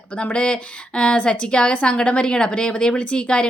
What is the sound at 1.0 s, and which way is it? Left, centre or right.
A woman's voice, left.